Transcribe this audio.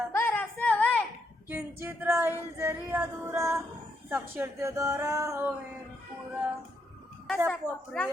बर, असं वय. किंचित राहील जरी अधुरा, साक्षरतेद्वारा होईल पुरा. वापरूया.